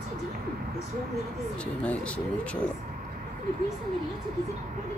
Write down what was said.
Two nights on the trot.